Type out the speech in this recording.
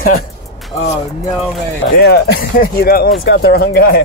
Oh no, mate. Yeah, you almost got the wrong guy.